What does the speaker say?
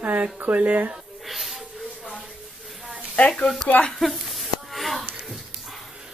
Eccole. Ecco qua.